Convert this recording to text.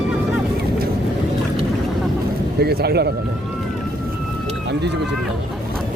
되게 잘 날아가네. 안 뒤집어지려고.